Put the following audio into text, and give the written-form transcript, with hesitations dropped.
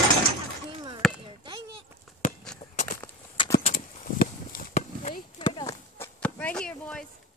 I have camera right there. Dang it. Ready? Here I go. Right here, boys.